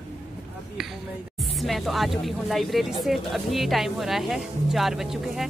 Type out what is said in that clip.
मैं तो आ चुकी हूँ लाइब्रेरी से, तो अभी टाइम हो रहा है 4 बज चुके हैं।